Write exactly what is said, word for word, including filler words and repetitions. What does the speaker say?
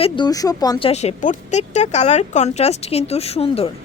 দুশো পঞ্চাশে। প্রত্যেকটা কালার কন্ট্রাস্ট কিন্তু সুন্দর।